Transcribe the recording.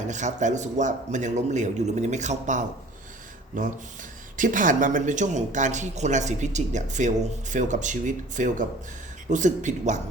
นะครับ แต่รู้สึกว่ามันยังล้มเหลวอยู่หรือมันยังไม่เข้าเป้า เนาะ ที่ผ่านมามันเป็นช่วงของการที่คนราศีพิจิกเนี่ย fail กับชีวิต fail กับรู้สึกผิดหวัง